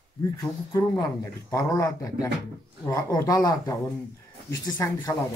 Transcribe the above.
Büyük hukuk kurumlarında, barolarda, yani odalarda, onun işçi sendikalarda.